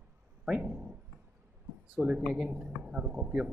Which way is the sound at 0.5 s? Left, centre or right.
Centre.